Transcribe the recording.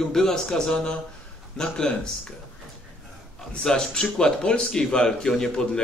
Była skazana na klęskę. Zaś przykład polskiej walki o niepodległość.